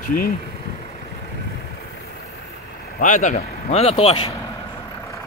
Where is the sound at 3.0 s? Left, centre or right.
Left.